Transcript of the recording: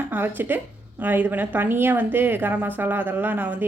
அரைச்சிட்டு இது பண்ண தனியாக வந்து கரம் மசாலா அதெல்லாம் நான் வந்து.